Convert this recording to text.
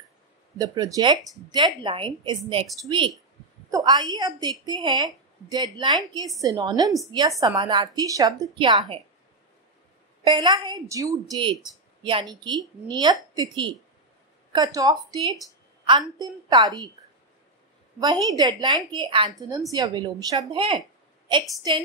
The project deadline is next week. तो आइए अब देखते हैं डेडलाइन के सिनोनिम्स या समानार्थी शब्द क्या हैं। पहला है ड्यू डेट यानी कि नियत तिथि, cut off date अंतिम तारीख। वहीं डेडलाइन के एंटोनिम्स या विलोम शब्द हैं।